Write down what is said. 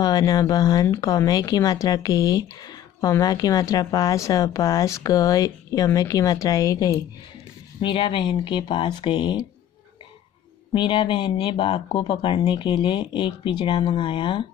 न बहन, कौमे की मात्रा के, कौमा की मात्रा पास, पास, ग यम की मात्रा ए गए। मीरा बहन के पास गए। मीरा बहन ने बाघ को पकड़ने के लिए एक पिंजरा मंगाया।